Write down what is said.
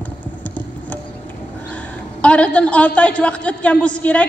ئارىدىن 6 ئايچە ۋاقىت ئۆتكەن بولسا كېرەك.